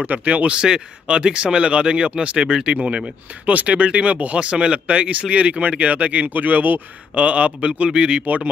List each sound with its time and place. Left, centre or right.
0.0 s speech: right
0.5 s speech: right
7.2 s speech: right